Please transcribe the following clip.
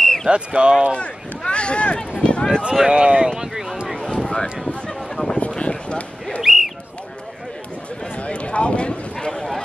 Let's go. Let's go. One green, one green. All right.